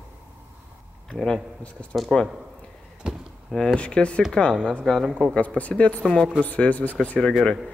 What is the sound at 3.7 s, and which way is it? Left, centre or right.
A woman's voice, left.